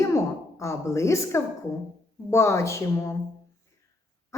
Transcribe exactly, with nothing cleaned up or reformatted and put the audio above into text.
А блискавку бачимо.